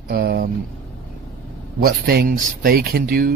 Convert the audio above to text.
what things they can do